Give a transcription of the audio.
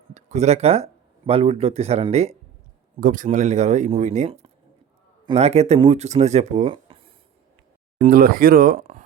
కుదరక బాలీవుడ్లో తీశారండి గోపిచంద్ మలినేని గారు ఈ మూవీని. నాకైతే మూవీ చూస్తున్న చెప్పు ఇందులో హీరో.